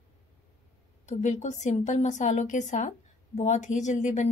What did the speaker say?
तो बिल्कुल सिंपल मसालों के साथ बहुत ही जल्दी बन।